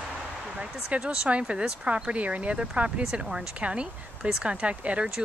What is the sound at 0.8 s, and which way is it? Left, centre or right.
Speech, centre.